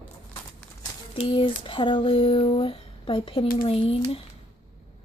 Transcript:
These Petaloo by Penny Lane.